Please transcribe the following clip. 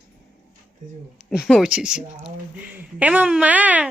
हो शी. ए मम्मा.